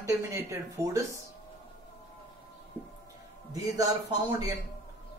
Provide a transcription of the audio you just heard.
Contaminated foods. These are found in